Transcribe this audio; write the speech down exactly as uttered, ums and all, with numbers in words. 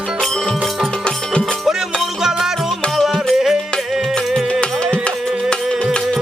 ওরে মোর গলার মালা রে।